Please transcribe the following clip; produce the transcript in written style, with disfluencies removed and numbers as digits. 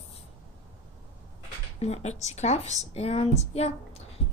My artsy crafts, and yeah.